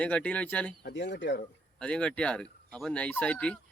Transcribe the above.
കട്ടിയിൽ വെച്ചാൽ അധികം കട്ടിയാറ്. അധികം കട്ടിയാറ്. അപ്പൊ നൈസായിട്ട്.